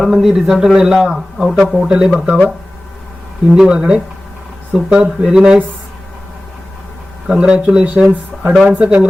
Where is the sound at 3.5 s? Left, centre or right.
Centre.